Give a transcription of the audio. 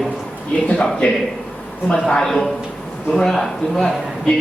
pH เท่ากับ7เมื่อมันตายลงสมมติว่า